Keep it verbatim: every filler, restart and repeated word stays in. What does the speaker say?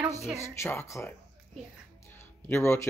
I don't Because it's care. chocolate. Yeah. Your roach.